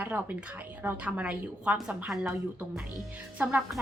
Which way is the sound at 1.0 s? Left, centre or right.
Centre.